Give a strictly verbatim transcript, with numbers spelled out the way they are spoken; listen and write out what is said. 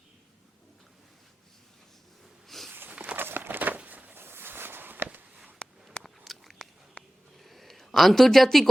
আন্তর্জাতিক।